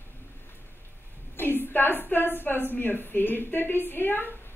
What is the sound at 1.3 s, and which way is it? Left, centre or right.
A woman's voice, left.